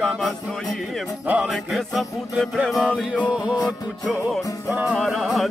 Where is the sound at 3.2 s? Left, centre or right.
Centre.